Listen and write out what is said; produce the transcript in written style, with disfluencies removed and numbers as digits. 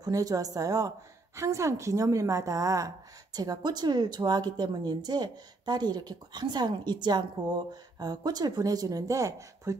보내주었어요. 항상 기념일마다 제가 꽃을 좋아하기 때문인지 딸이 이렇게 항상 잊지 않고 꽃을 보내주는데 볼